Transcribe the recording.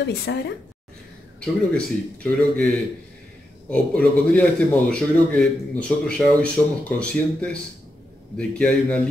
Bisagra? Yo creo que sí, yo creo que, o lo pondría de este modo, yo creo que nosotros ya hoy somos conscientes de que hay una